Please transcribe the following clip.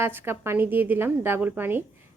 5 cup পানি দিয়ে দিলাম, ডাবল পানি।